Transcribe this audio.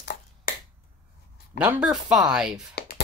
Number 5.